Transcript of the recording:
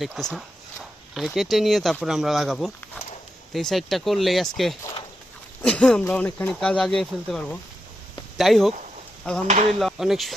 দেখতেছেন, এটা কেটে নিয়ে তারপরে আমরা লাগাবো। তো এই সাইডটা করলেই আজকে আমরা অনেকখানি কাজ আগে ফেলতে পারবো। যাই হোক, আলহামদুলিল্লাহ অনেক।